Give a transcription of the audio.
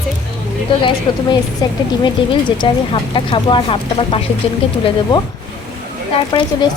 তো গাইস, প্রথমে এসেছে একটা ডিমের টেবিল, যেটা আমি হাফটা খাবো আর হাফটা আমার পাশের জনকে তুলে দেবো। তারপরে চলে এসেছে।